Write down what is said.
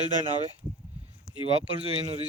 વેલ્ડન આવે એ વાપરજો, એનું.